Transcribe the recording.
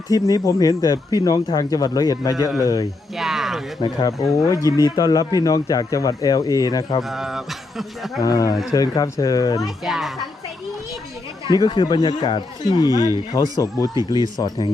ทริปนี้ผมเห็นแต่พี่น้องทางจังหวัดร้อยเอ็ดมาเยอะเลย จ้า นะครับ โอ้ยยินดีต้อนรับพี่น้องจากจังหวัด LA นะครับ เชิญครับเชิญ จ้า นี่ก็คือบรรยากาศที่เขาสกบูติกรีสอร์ทแห่ง